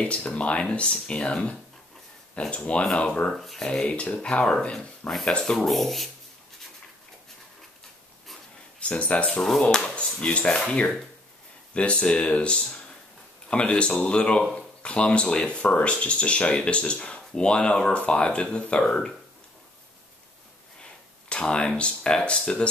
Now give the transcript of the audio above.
To the minus m, that's 1 over a to the power of m, right? That's the rule. Since that's the rule, let's use that here. This is, I'm going to do this a little clumsily at first just to show you. This is 1 over 5 to the third times x to the